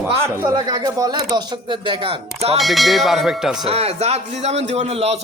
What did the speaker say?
বাটতলা কাকে বলে দর্শকদের দেখান। সব দিক দিয়েই পারফেক্ট আছে। হ্যাঁ, জাত লি যাবেন জীবনে লস।